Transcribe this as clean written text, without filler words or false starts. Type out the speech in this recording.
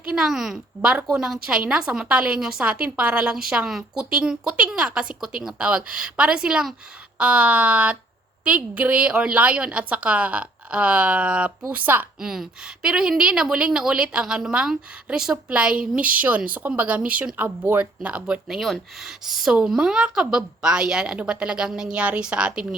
Ng barko ng China, samantala yung sa atin para lang siyang kuting, kuting nga kasi kuting ang tawag. Para silang tigre or lion at saka pusa. Pero hindi na muling naulit ang anumang resupply mission. So, kumbaga, mission abort na yun. So, mga kababayan, ano ba talaga ang nangyari sa atin?